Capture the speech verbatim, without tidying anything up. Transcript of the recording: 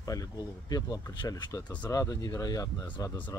Посыпали голову пеплом, кричали, что это зрада невероятная, зрада, зрада.